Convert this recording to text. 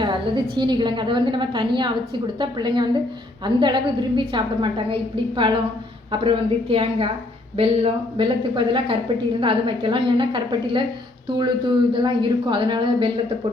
அல்லது சீனி கிழங்கு அதை வந்து நம்ம தனியாக அவிச்சு கொடுத்தா பிள்ளைங்க வந்து அந்த அளவு விரும்பி சாப்பிட மாட்டாங்க. இப்படி பழம், அப்புறம் வந்து தேங்காய், வெல்லம், வெல்லத்துக்கு பதிலாக கருப்பட்டி இருந்தால் அது வைக்கலாம். ஏன்னா கருப்பட்டியில் தூள் இதெல்லாம் இருக்கும், அதனால் வெல்லத்தை போட்டு.